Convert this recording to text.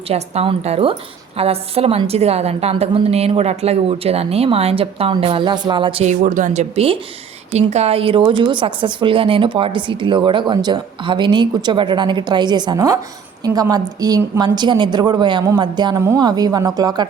చేస్తూ ఉంటారు. అది అస్సలు మంచిది కాదంట. అంతకుముందు నేను కూడా అట్లాగే ఊడ్చేదాన్ని. మా ఆయన చెప్తా ఉండేవాళ్ళు అసలు అలా చేయకూడదు అని చెప్పి. ఇంకా ఈరోజు సక్సెస్ఫుల్గా నేను పాటి సిటీలో కూడా కొంచెం హవిని కూర్చోబెట్టడానికి ట్రై చేశాను. ఇంకా మంచిగా నిద్ర కూడా పోయాము మధ్యాహ్నము. అవి 1 o'clock.